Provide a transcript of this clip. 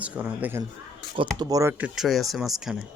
করা। দেখেন কত বড় একটা ট্রে আছে মাঝখানে।